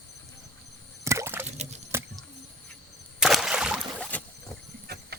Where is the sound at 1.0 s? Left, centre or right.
Centre.